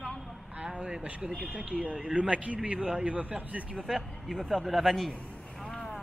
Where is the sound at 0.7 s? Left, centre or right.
Right.